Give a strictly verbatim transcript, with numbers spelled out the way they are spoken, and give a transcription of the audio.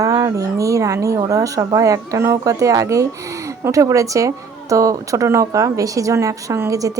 রিমি, রানী ওরা সবাই একটা নৌকাতে আগেই উঠে পড়েছে। তো ছোট নৌকা, বেশি জন একসঙ্গে যেতে।